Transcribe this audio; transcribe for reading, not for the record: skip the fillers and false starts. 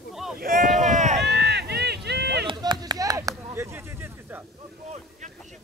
Jedź, jedź, jedź, jedź, Krystian.